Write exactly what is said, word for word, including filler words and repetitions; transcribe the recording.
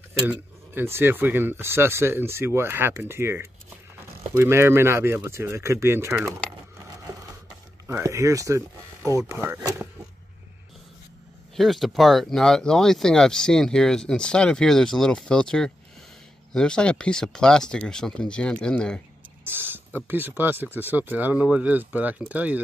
And, and see if we can assess it and see what happened here. We may or may not be able to. It could be internal. All right, here's the old part. Here's the part. Now, the only thing I've seen here is inside of here, there's a little filter. And there's like a piece of plastic or something jammed in there. It's a piece of plastic to something. I don't know what it is, but I can tell you that.